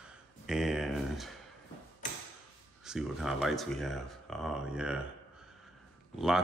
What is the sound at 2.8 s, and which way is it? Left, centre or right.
Speech, centre.